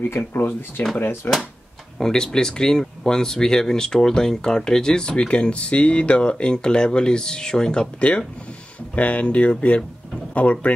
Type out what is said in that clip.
We can close this chamber as well. On display screen, once we have installed the ink cartridges, we can see the ink level is showing up there, and our